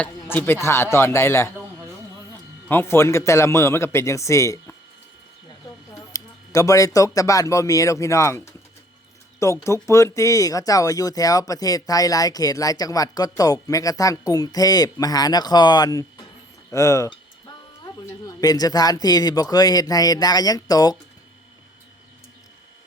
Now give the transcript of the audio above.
สิไปถ่าตอนใดแหละ ของฝนก็แต่ละมื้อมันก็เป็นจังซี่ ก็บ่ได้ตกแต่บ้านบ่มีดอกพี่น้อง ตกทุกพื้นที่ เขาเจ้าว่าอยู่แถวประเทศไทยหลายเขตหลายจังหวัดก็ตก แม้กระทั่งกรุงเทพมหานคร เป็นสถานที่ที่บ่เคยเฮ็ดไร่เฮ็ดนาก็ยังตก